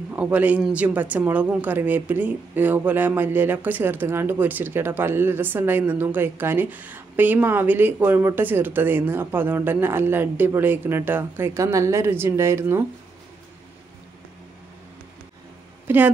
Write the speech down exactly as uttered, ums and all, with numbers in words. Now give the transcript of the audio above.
അതുപോലെ ഇഞ്ചിയും പച്ചമുളകും കറിവേപ്പിലയും അതുപോലെ മല്ലിയിലൊക്കെ ചേർത്തുങ്ങാണ്ട് പൊരിച്ചെടുക്കുക കേട്ടോ. അപ്പോൾ നല്ല രസമുണ്ടായിരുന്നു ഇതും കഴിക്കാൻ. അപ്പോൾ ഈ മാവിൽ കോഴിമുട്ട ചേർത്തതേന്ന്. അപ്പോൾ അതുകൊണ്ട് തന്നെ നല്ല അടിപൊളിയായിരിക്കണം കേട്ടോ, കഴിക്കാൻ നല്ല രുചി ഉണ്ടായിരുന്നു. പിന്നെ.